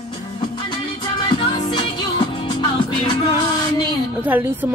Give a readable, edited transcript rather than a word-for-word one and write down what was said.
And anytime I don't see you, I'll be running. I'm trying to do some.